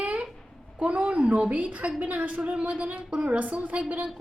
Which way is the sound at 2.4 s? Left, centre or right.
Right.